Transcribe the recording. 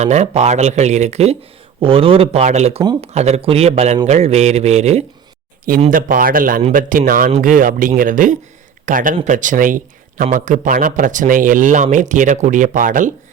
பாடல்கள் இருக்குது. ஒரு ஒரு பாடலுக்கும் அதற்குரிய பலன்கள் வேறு வேறு. இந்த பாடல் 54 அப்படிங்கிறது கடன் பிரச்சனை, நமக்கு பண பிரச்சனை எல்லாமே தீரக்கூடிய பாடல்.